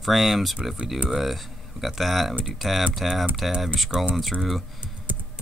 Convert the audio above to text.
Frames, but if we do, we got that, and we do tab, tab, tab, you're scrolling through.